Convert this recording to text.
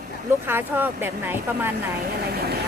ลูกค้าชอบแบบไหนประมาณไหนอะไรอย่างเงี้ย